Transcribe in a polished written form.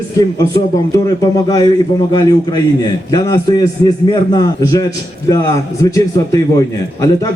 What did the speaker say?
Wszystkim osobom, które pomagają i pomagali Ukrainie. Dla nas to jest niezmierna rzecz dla zwycięstwa w tej wojnie. Ale tak.